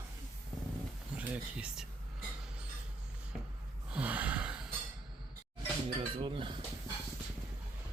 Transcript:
Вже як есть. Мірозони.